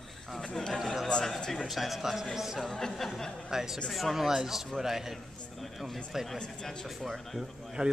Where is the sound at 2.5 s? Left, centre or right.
Centre.